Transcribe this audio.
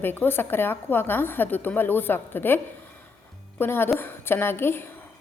ಬೇಕು. ಸಕ್ಕರೆ ಹಾಕುವಾಗ ಅದು ತುಂಬ ಲೂಸ್ ಆಗ್ತದೆ. ಪುನಃ ಅದು ಚೆನ್ನಾಗಿ.